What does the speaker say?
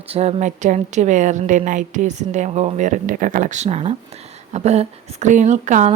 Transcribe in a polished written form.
Maternity വെയറിന്റെ, നൈറ്റീസിന്റെയും home വെയറിന്റെ ഒക്കെ കളക്ഷനാണ്. അപ്പോൾ സ്ക്രീനിൽ കാണുന്ന.